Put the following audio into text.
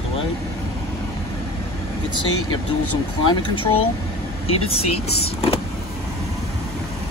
The way. You can see you have dual zone climate control, heated seats.